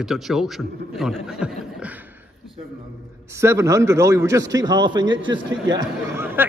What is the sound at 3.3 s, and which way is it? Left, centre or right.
A man's voice, centre.